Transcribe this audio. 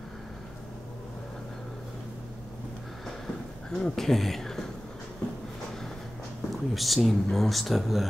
Okay, we've seen most of the